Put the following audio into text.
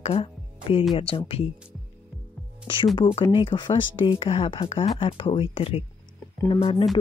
Ka period jong phi. Shu buh kane ka first day ka hap ha ka 21 tarik. Namar naduh.